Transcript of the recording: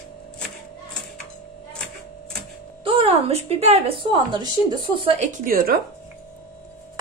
Doğranmış biber ve soğanları şimdi sosa ekliyorum.